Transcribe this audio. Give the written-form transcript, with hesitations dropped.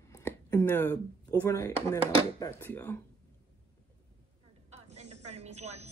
In the overnight, and then I'll get back to y'all. Us into frenemies once.